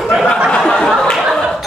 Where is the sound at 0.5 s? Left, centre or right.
Centre.